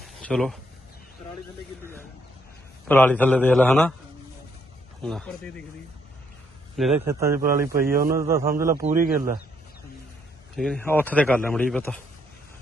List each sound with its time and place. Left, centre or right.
0.0 s a sound: centre
1.8 s speech: centre
5.0 s speech: centre
6.7 s speech: centre
7.4 s speech: right
10.6 s speech: centre